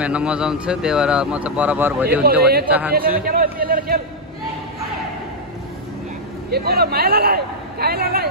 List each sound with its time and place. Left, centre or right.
0.0 s speech: centre
2.2 s speech: right
6.5 s speech: right